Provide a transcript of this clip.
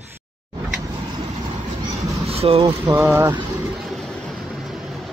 So.